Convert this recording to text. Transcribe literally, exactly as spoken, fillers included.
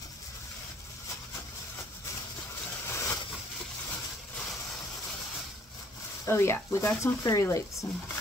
Oh yeah, we got some fairy lights.